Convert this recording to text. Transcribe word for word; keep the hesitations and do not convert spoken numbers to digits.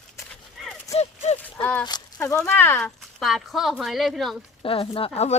เอ่อไข่บ่มาปาดคอหอยเลยพี่น้อง เออเนาะเอา